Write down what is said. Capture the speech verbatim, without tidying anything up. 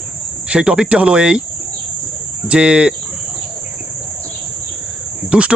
সেই টপিকটা হলো এই যে দুষ্ট।